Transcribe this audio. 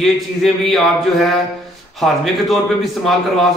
ये चीज़ें भी आप जो है हाजमे के तौर पे भी इस्तेमाल करवा।